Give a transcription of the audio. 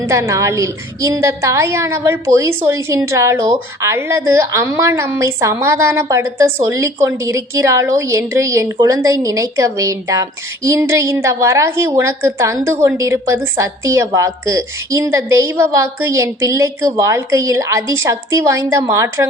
இந்த நாளில் இந்த தாயானவள் பொய் சொல்கின்றாளோ அல்லது அம்மா நம்மை சமாதானப்படுத்த சொல்லிக் கொண்டிருக்கிறாளோ என்று என் குழந்தை நினைக்க வேண்டாம். இன்று இந்த வராகி உனக்கு தந்து கொண்டிருப்பது சத்திய வாக்கு. இந்த தெய்வ வாக்கு என் பிள்ளைக்கு வாழ்க்கையில் அதிசக்தி வாய்ந்த மாற்றங்கள்.